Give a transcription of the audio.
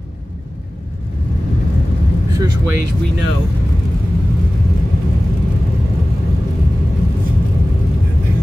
Shush ways we know.